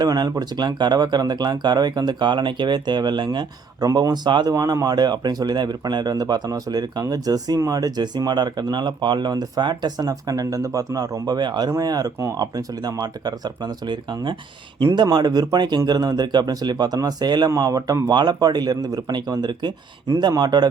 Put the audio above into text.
வேணாலும் பிடிச்சிக்கலாம், கறவை கறந்துக்கலாம். கறவைக்கு வந்து காலணைக்கவே தேவையில்லைங்க. ரொம்பவும் சாதுவான மாடு அப்படின்னு சொல்லி தான் விற்பனையாளர் வந்து பார்த்தோம்னா சொல்லியிருக்காங்க. ஜெர்சி மாடு, ஜெர்சி மாடாக இருக்கிறதுனால பாலில் வந்து fat SNF content வந்து பார்த்தோம்னா ரொம்பவே அருமையாக இருக்கும் அப்படின்னு சொல்லி தான் மாட்டுக்காரர் தரப்புல வந்து சொல்லியிருக்காங்க. இந்த மாடு விற்பனைக்கு எங்கேருந்து வந்திருக்கு அப்படின்னு சொல்லி பார்த்தோம்னா சேலம் மாவட்டம் வாழப்பாடியிலிருந்து விற்பனைக்கு வந்திருக்கு. இந்த மாட்டோட